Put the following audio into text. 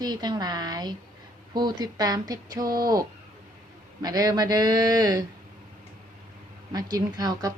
ทั้งหลาย ผู้ติดตามเพชรโชค มาเด้อมาเด้อ มากินข้าวกับ